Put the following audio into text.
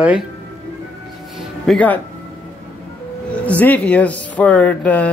We got Xevious for the